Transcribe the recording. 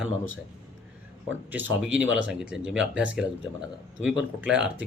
माणूस आहे, पण जे स्वामीजींनी मला सांगितले, जे मी अभ्यास केला तुमच्या मनाचा, तुम्ही पण कुठल्याही आर्थिक.